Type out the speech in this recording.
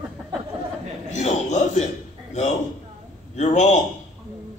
You don't love him. No, you're wrong.